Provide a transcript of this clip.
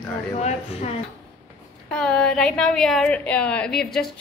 Right now we have just.